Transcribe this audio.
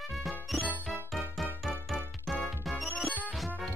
(no speech)